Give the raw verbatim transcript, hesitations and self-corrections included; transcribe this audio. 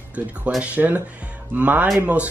Good question. My most